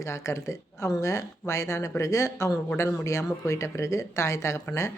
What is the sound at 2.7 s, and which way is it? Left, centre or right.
Speech, left.